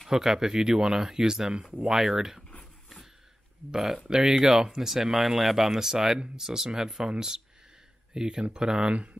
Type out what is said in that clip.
Hook up if you do want to use them wired. But there you go. They say Minelab on the side, so some headphones you can put on.